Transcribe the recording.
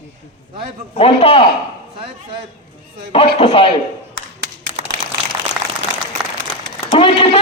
कोणता? फक्त साहेब. तुम्ही किती?